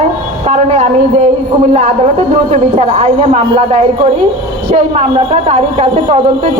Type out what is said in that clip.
কারণে আমি যে এই কুমিল্লা আদালতে দ্রুত বিচার আইনে মামলা দায়ের করি, সেই মামলাটা তারই কাছে তদন্তে।